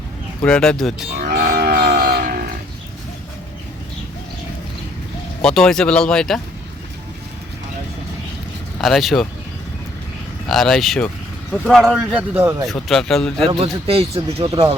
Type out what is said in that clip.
পুরাটা দুধ। কত হয়েছে বেলাল ভাই এটা? 250। 250। 17-18 লিটার দুধ হবে ভাই। 17-18 লিটার। বলছে 23-24 17 হবে।